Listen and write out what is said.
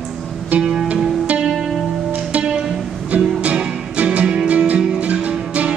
(no speech)